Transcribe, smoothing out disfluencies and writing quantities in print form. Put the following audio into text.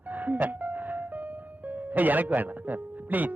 எனக்கு வேணாம், ப்ளீஸ்.